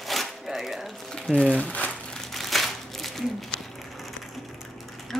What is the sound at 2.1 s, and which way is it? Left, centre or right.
Crumpling, centre.